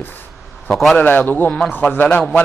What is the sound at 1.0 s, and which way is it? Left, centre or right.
A man's voice, left.